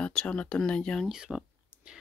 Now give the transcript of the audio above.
Třeba na ten nedělní swap.